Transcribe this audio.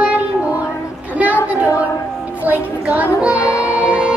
Anymore. Come out the door. It's like you've gone away.